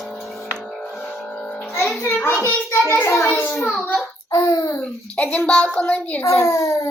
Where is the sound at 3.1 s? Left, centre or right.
Left.